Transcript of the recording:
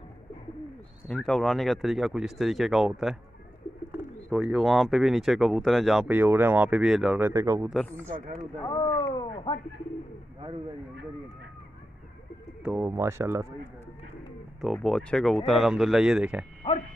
इनका उड़ाने का तरीका कुछ इस तरीके का होता है। तो ये वहाँ पे भी नीचे कबूतर हैं, जहाँ पे ये उड़ रहे हैं वहाँ पे भी ये लड़ रहे थे कबूतर। उनका घर उधर है, घर उधर ही है, उधर ही है। तो माशाल्लाह तो बहुत अच्छे कबूतर हैं अल्हम्दुलिल्लाह। ये देखें।